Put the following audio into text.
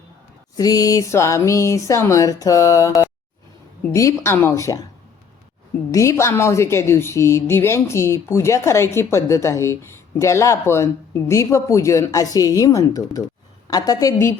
श्री स्वामी समर्थ. दीप अमावस्या. दीप अमावस्येच्या दिवशी दिव्यांची पूजा करायची पद्धत आहे, ज्याला आपण दीपपूजन असेही म्हणतो. आता ते दीप.